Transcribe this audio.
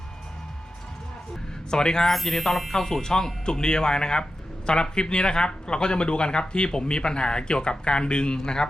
สวัสดีครับยินดีต้อนรับเข้าสู่ช่องจุ่ม DIY นะครับสำหรับคลิปนี้นะครับ เราก็จะมาดูกันครับที่ผมมีปัญหาเกี่ยวกับการดึงนะครับ